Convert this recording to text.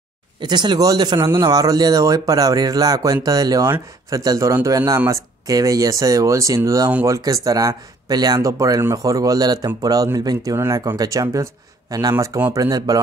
Este es el gol de Fernando Navarro el día de hoy para abrir la cuenta de León frente al Toronto. Vean nada más qué belleza de gol, sin duda un gol que estará peleando por el mejor gol de la temporada 2021 en la Concachampions. Vean nada más cómo prende el balón.